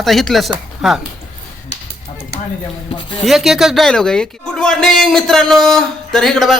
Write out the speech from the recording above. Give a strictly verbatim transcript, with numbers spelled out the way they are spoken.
आता इथलं स- हा एक एकच डायलॉग आहे एक. गुड मॉर्निंग मित्रांनो. तर इकडे बघा.